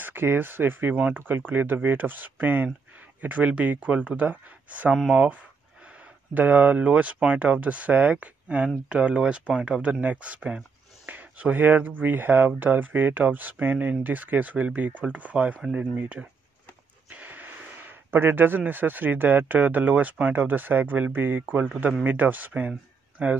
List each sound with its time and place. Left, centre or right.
0.0 s speech: right
6.3 s speech: right
17.1 s a sound: right
18.1 s speech: right